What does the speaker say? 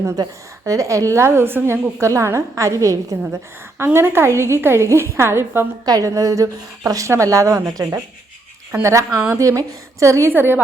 അതായത് എല്ലാ ദിവസവും ഞാൻ കുക്കറിലാണ് അരി വേവിക്കുന്നത്. അങ്ങനെ കഴുകി കഴുകി അതിപ്പം കഴുകുന്നതൊരു പ്രശ്നമല്ലാതെ വന്നിട്ടുണ്ട്. അന്നേരം ആദ്യമേ ചെറിയ ചെറിയ.